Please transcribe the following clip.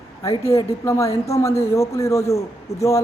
ITI, diploma ఎంతోమంది యువకులు ఈరోజు ఉద్యోగాలు.